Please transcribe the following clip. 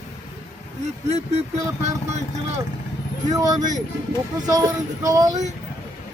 ఈ పీపీపీల పేరుతో ఇచ్చిన జీవోని ఉపసంహరించుకోవాలి.